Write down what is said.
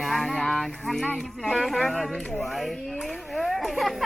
ทำหน้าสวย สวย